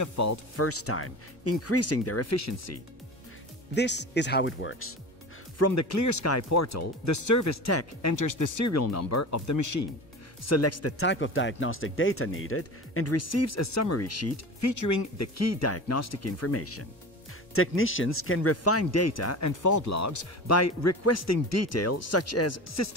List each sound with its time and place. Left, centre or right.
0.0 s speech: left
3.7 s speech: left
5.6 s speech: left
10.4 s speech: left
11.1 s speech: left